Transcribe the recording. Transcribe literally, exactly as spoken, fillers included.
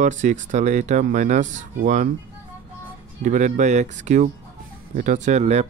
Six, তাহলে এটা minus one divided by x cube, এটা হচ্ছে লেফট।